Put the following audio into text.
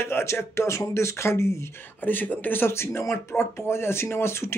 আছে একটা সন্দেশখালি। আরে সেখান থেকে সব সিনেমার প্লট পাওয়া যায়, সিনেমার শুটিং।